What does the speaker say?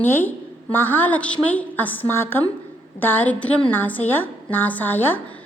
మహాలక్ష్మై అస్మాకం దారిద్ర్యం నాశయ నాశాయ.